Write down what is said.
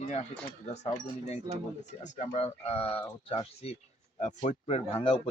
Engineer Ashiq Murtaza, south engineering থেকে বলতেছি। আজকে আমরা হচ্ছে আসছি ফরিদপুরের ভাঙ্গা।